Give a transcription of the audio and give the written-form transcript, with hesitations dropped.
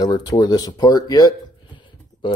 Never tore this apart yet, but